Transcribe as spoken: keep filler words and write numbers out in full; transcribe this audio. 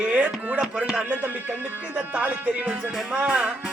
கூட பிறந்த அண்ணன் தம்பி கண்ணுக்கு இந்த தாலி தெரியணும்னு சொன்னேம்மா.